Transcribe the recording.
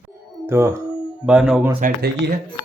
તો 12:59 થઈ ગઈ છે.